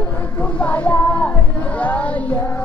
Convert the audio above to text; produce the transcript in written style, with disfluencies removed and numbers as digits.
Kumbaya.